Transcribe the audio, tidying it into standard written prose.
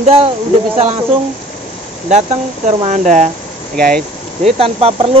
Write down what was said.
Anda udah bisa langsung datang ke rumah Anda, guys. Jadi tanpa perlu